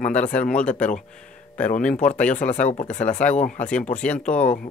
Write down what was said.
Mandar a hacer el molde, pero no importa, yo se las hago porque se las hago al 100%.